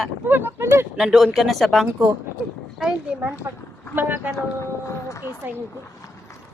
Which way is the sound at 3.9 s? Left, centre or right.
Right.